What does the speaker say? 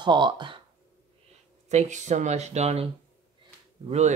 Hot. Thank you so much, Donnie. Really.